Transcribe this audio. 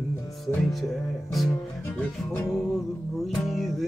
Thing to ask before the breathing.